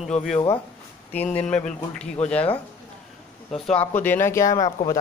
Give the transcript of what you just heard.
जो भी होगा 3 दिन में बिल्कुल ठीक हो जाएगा। दोस्तों आपको देना क्या है मैं आपको बता।